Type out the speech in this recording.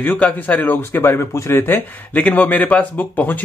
Review. काफी सारे लोग उसके बारे में पूछ रहे थे, लेकिन वो मेरे पास बुक पहुंची।